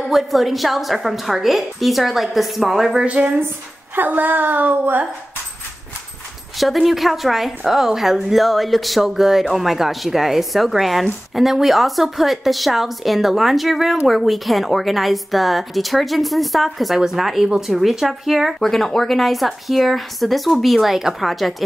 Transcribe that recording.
Wood floating shelves are from Target. These are like the smaller versions. Hello. Show the new couch, Rye. Oh, hello. It looks so good. Oh my gosh, you guys. So grand. And then we also put the shelves in the laundry room where we can organize the detergents and stuff because I was not able to reach up here. We're gonna organize up here. So this will be like a project.